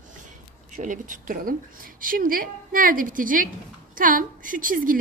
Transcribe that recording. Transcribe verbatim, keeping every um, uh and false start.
Şöyle bir tutturalım. Şimdi nerede bitecek? Tam şu çizgileri.